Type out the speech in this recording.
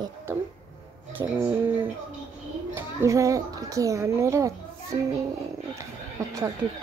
Detto che a noi ragazzi faccio anche il